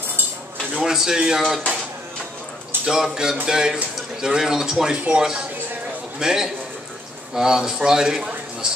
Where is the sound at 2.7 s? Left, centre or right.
Right.